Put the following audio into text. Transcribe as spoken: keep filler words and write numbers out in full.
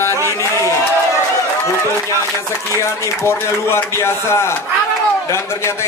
Ini butuhnya hanya sekian, impornya luar biasa. Dan ternyata.